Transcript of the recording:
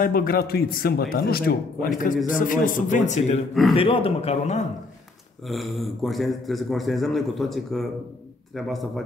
Aibă gratuit, sâmbătă, nu știu, adică să fie o subvenție de o perioadă, măcar un an. Trebuie să conștientizăm noi cu toții că treaba asta face.